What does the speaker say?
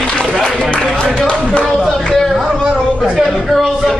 Get the girls up there. Let's get the girls up.